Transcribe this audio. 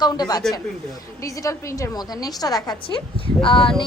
ডিসকাউন্টে পাচ্ছেন। ডিজিটাল প্রিন্টের মধ্যে। নেক্সটটা দেখাচ্ছি।